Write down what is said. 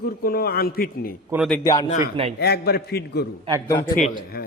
কোনো আনফিট নেই, কোনো দিক দিয়ে আনফিট নাই, একবারে ফিট গরু, একদম ফিট। হ্যাঁ।